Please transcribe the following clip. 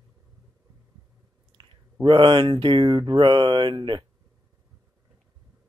Run, dude, run!